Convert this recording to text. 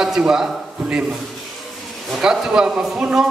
Wakati wa kulima, wakati wa mavuno.